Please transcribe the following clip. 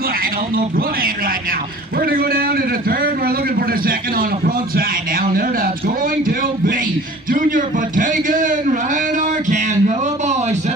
Right on the front end right now. We're going to go down to the third. We're looking for the second on the front side down there. That's going to be Junior Patega and Ryan Arkansas. Boy,